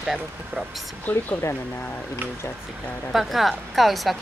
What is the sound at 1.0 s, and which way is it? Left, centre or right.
Speech, left.